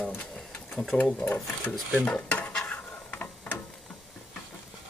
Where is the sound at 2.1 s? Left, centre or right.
Left.